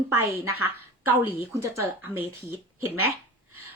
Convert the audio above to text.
ไปนะคะ เกาหลีคุณจะเจอ amethyst เห็นไหม